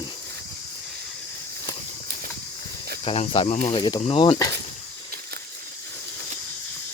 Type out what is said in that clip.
กำลังสอยมะม่วงกันอยู่ตรงโน้น